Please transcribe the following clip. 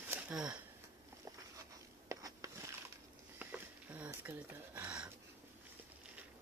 ああ、疲れた。